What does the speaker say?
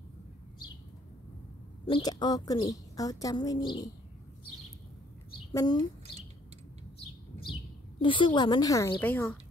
มันจะออกก่อนี่ เอาจ๋ำไว้นี่นี่ มันรู้สึกว่ามันหายไปเหรอ